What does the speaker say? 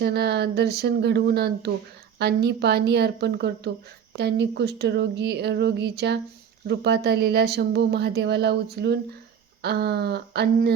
दर्शन घडवून आणतो आणि पाणी अर्पण करतो. त्यांनी कुष्ठरोगीच्या रूपात आलेल्या शंभू महादेवाला उचलून.